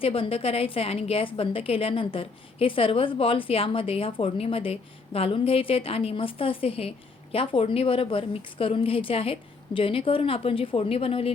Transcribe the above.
ते बंद करायचं आहे आणि गॅस बंद केल्यानंतर हे सर्वच बॉल्स यामध्ये ह्या फोडणीमध्ये घालून घ्यायचे आहेत आणि मस्त असे हे या फोडणीबरोबर मिक्स करून घ्यायचे आहेत, जेणेकरून आपण जी फोडणी बनवलेली.